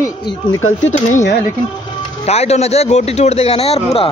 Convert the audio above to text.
निकलती तो नहीं है लेकिन टाइट होना चाहिए, गोटी तोड़ देगा ना यार पूरा।